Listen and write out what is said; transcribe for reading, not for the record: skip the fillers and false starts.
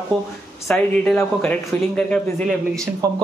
आपको सारी डिटेल आपको करेक्ट फिलिंग करके आप easily application form को।